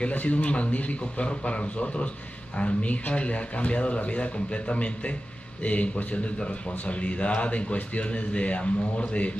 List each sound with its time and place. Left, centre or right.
0.1 s speech: left